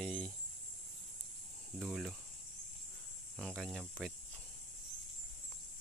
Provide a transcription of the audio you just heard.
Dulo ng kanyang puwet.